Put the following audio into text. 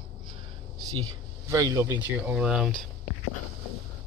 See, very lovely interior all around.